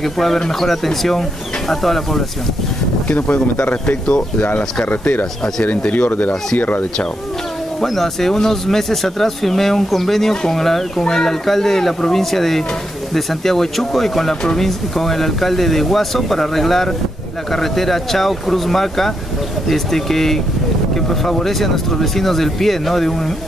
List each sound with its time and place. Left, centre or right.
0.0 s speech: centre
3.1 s speech: left
5.6 s speech: left
7.8 s speech: centre